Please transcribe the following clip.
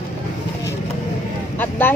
At dahil